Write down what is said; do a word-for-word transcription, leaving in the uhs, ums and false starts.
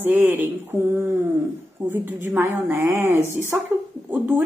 Fazerem com, com vidro de maionese. Só que o, o duro